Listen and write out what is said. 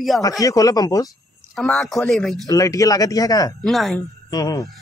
अखिए खोला पंपोज। हम आँख खोले भैया। लाइटिए लागत है का? नहीं।